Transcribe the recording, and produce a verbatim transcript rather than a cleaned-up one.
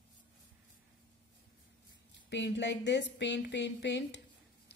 Paint like this, paint, paint, paint.